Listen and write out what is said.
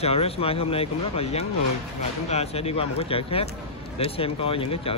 Chợ Rasmei hôm nay cũng rất là vắng người và chúng ta sẽ đi qua một cái chợ khác để xem coi những cái chợ.